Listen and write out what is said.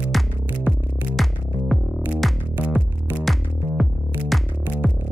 (no speech)